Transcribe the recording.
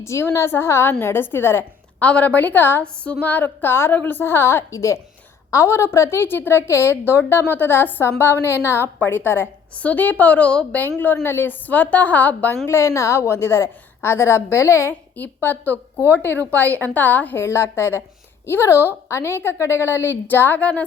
ಜೀವನ ಸಹ ನಡೆಸ್ತಿದ್ದಾರೆ. ಅವರ ಬಳಿಕ ಸುಮಾರು ಕಾರುಗಳು ಸಹ ಇದೆ. ಅವರು ಪ್ರತಿ ಚಿತ್ರಕ್ಕೆ ದೊಡ್ಡ ಮೊತ್ತದ ಸಂಭಾವನೆಯನ್ನು ಪಡಿತಾರೆ. ಸುದೀಪ್ ಅವರು ಬೆಂಗಳೂರಿನಲ್ಲಿ ಸ್ವತಃ ಬಂಗ್ಲೆಯನ್ನು ಹೊಂದಿದ್ದಾರೆ. ಅದರ ಬೆಲೆ 20 ಕೋಟಿ ರೂಪಾಯಿ ಅಂತ ಹೇಳಲಾಗ್ತಾ ಇದೆ. ಇವರು ಅನೇಕ ಕಡೆಗಳಲ್ಲಿ ಜಾಗನ.